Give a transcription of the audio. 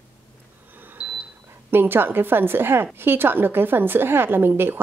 Mình chọn cái phần sữa hạt. Khi chọn được cái phần sữa hạt là mình để khoảng.